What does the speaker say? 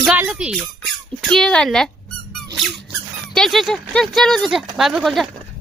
गल्ल की ऐ? केह् गल्ल ऐ? चल, चल, चल, चल, चल उधर जा, बाबे कोल जा।